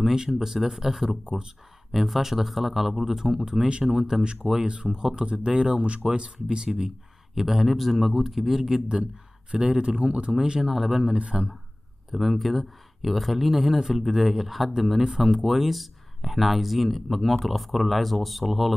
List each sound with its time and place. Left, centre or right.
0.0 s speech: centre
3.5 s speech: centre
7.3 s speech: centre
8.8 s speech: right
10.4 s speech: centre
11.1 s speech: right
12.1 s speech: centre